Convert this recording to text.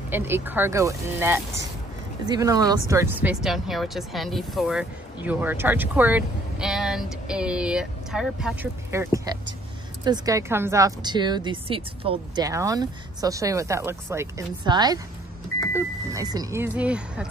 And a cargo net. There's even a little storage space down here, which is handy for your charge cord and a tire patch repair kit. This guy comes off too. The seats fold down, so I'll show you what that looks like inside. Boop, nice and easy. That's